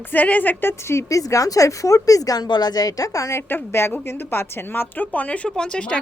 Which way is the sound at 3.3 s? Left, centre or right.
Left.